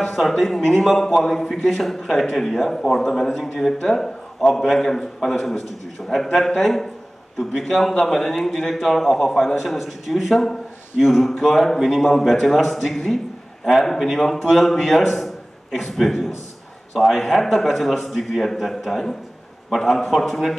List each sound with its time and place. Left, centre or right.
0.0 s a man's voice: centre